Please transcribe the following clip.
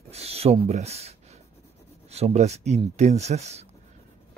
Sombras, sombras intensas.